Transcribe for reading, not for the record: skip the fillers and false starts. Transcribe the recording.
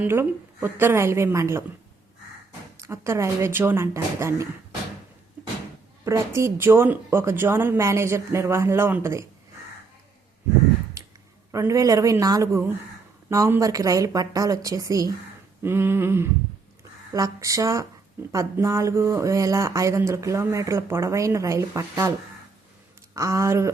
మండలం ఉత్తర రైల్వే మండలం, ఉత్తర railway zone అంటారు దాన్ని. ప్రతి జోన్ ఒక జోనల్ మేనేజర్ నిర్వహణలో ఉంటుంది. 2024 నవంబర్కి రైలు పట్టాలు వచ్చేసి 1,14,500 కిలోమీటర్ల పొడవైన రైలు పట్టాలు. ఆరు.